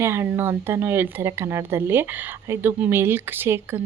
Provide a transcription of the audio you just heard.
ಹಣ್ಣು ಅಂತಲೂ ಹೇಳ್ತಾರೆ ಕನ್ನಡದಲ್ಲಿ. ಇದು ಮಿಲ್ಕ್ ಶೇಕ್.